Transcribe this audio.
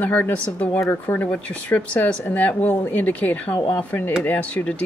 The hardness of the water according to what your strip says, and that will indicate how often it asks you to